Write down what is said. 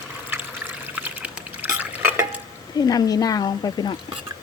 เทน้ำยีนางลงไปพี่น้อง